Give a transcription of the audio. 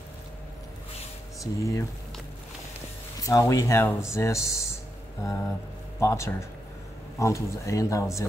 See here. Now we have this butter onto the end of this.